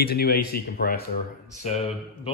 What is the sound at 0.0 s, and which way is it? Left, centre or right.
A man's voice, left.